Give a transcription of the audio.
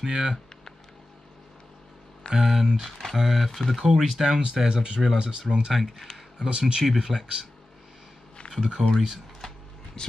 And for the Cories downstairs, I've just realised that's the wrong tank. I've got some Tubiflex for the Cories. So